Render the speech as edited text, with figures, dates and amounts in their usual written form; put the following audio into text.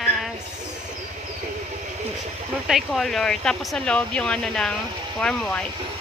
Multicolor. Tapos sa loob yung ano lang, warm white.